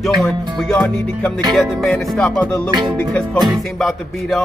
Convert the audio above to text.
Doing. We all need to come together, man, and stop all the looting, because police ain't about to be the